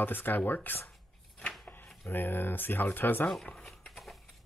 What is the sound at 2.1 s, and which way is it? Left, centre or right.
Speech, left.